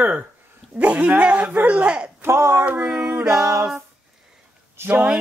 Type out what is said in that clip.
They never let poor Rudolph join.